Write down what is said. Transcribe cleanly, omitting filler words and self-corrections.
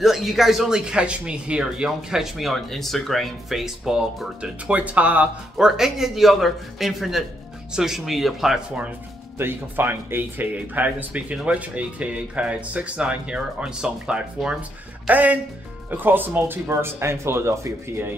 You guys only catch me here. You don't catch me on Instagram, Facebook, or the Twitter, or any of the other infinite social media platforms that you can find AKA Pad. And speaking of which, AKA Pad 69 here on some platforms and across the multiverse and Philadelphia, PA.